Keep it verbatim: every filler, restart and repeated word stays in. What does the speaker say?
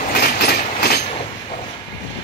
(no speech)